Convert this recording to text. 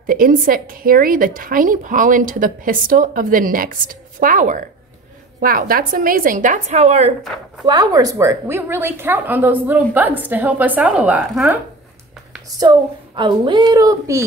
The insect carry the tiny pollen to the pistil of the next flower. Wow, that's amazing. That's how our flowers work. We really count on those little bugs to help us out a lot, huh? So a little bee.